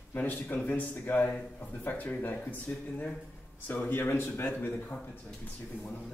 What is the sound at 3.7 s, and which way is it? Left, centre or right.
Speech, left.